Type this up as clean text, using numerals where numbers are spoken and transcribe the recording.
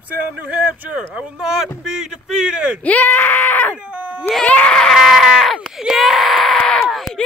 Salem, New Hampshire. I will not be defeated. Yeah! Yeah! Yeah!